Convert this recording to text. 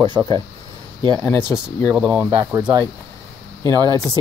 Push, okay. Yeah, and it's just, you're able to mow them backwards. You know, it's the same.